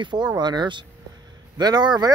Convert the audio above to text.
4Runners that are available.